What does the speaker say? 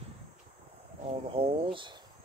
All the holes.